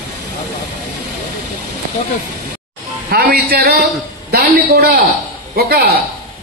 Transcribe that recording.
హామీ ఇచ్చారో దాన్ని కూడా ఒక